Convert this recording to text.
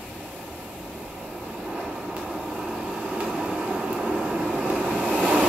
(no speech)